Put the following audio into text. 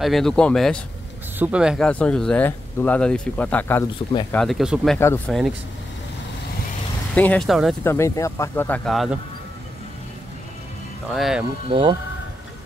Aí vem do comércio, Supermercado São José, do lado ali fica o atacado do supermercado, aqui é o Supermercado Fênix. Tem restaurante também, tem a parte do atacado. Então é muito bom.